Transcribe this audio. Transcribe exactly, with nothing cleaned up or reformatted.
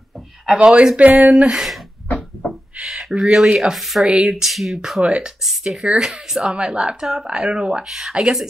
I've always been really afraid to put stickers on my laptop. I don't know why. I guess.